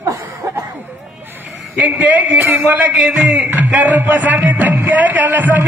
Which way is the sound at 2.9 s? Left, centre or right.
Centre.